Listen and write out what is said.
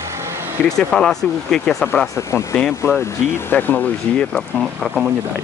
Queria que você falasse o que que essa praça contempla de tecnologia para a comunidade.